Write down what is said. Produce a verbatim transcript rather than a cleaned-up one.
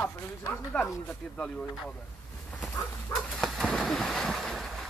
Żebyś nogami nie zapierdolił o wodę.